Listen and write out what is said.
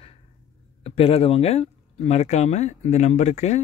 பெறாதவங்க மறக்காமல் இந்த நம்பருக்கு.